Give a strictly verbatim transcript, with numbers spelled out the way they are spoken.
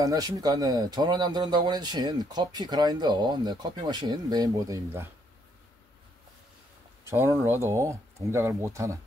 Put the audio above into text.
안녕하십니까. 네, 전원이 안 들어온다고 보내주신 커피 그라인더, 네, 커피 머신 메인보드입니다. 전원을 넣어도 동작을 못하는.